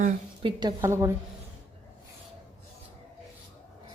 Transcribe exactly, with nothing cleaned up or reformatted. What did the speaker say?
হ্যাঁ, পিঠটা ভালো করে।